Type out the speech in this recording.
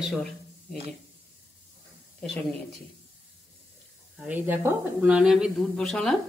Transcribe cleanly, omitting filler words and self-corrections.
কেশর, এই যে কেশর নিয়েছি। আর এই দেখো উনানে আমি দুধ বসালাম।